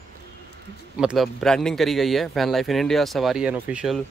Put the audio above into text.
मतलब ब्रांडिंग करी गई है, van life in India, Savaari and official.